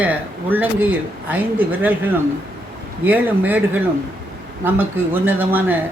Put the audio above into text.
உள்ளங்கையில் 5 விரல்களும் 7 மேடுகளும் நமக்கு உன்னதமான.